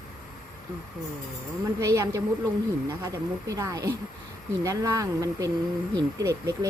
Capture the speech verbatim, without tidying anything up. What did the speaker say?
โอ้โห มันพยายามจะมุดลงหินนะคะ แต่มุดไม่ได้ หินด้านล่างมันเป็นหินเกล็ดเล็กๆ